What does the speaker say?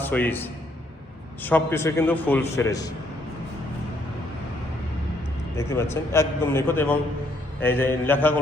Switch সব কিছু কিন্তু ফুল ফ্রেশ, দেখতে পাচ্ছেন একদম নিখুঁত। এবং এই যে লেখাগুলো।